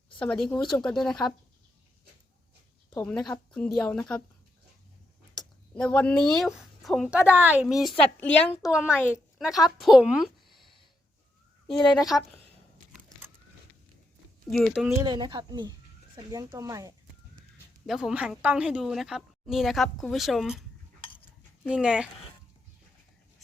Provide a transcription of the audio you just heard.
สวัสดีคุณผู้ชมกันด้วยนะครับ ผมนะครับคุณเดียวนะครับ ในวันนี้ผมก็ได้มีสัตว์เลี้ยงตัวใหม่นะครับ ผม นี่เลยนะครับ อยู่ตรงนี้เลยนะครับ นี่สัตว์เลี้ยงตัวใหม่ เดี๋ยวผมหันกล้องให้ดูนะครับ นี่นะครับ คุณผู้ชม นี่ไง